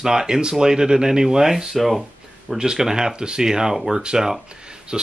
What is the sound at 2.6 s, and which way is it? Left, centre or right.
Speech, centre.